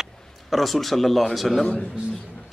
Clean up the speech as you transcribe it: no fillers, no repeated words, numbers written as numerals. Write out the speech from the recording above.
ረሱል ሰለላሁ ዐለይሂ ወሰለም።